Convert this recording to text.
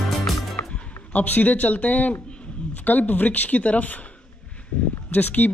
अब सीधे चलते हैं कल्प वृक्ष की तरफ, जिसकी।